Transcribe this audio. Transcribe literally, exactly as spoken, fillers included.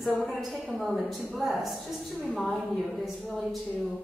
So we're gonna take a moment to bless, just to remind you, is really to